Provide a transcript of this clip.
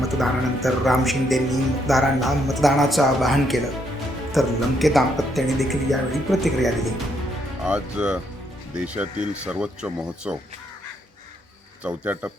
मतदानानंतर राम शिंदेंनी मतदारांना मतदानाचं आवाहन केलं, तर लंके दाम्पत्याने देखील यावेळी प्रतिक्रिया दिली. आज देशातील सर्वोच्च महोत्सव चौथ्या टप्प्यात.